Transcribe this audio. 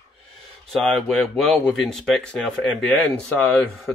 So we're well within specs now for NBN. So